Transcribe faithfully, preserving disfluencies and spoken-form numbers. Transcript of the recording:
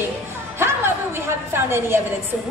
However, we haven't found any evidence.